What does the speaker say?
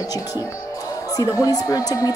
That you keep. See, the Holy Spirit took me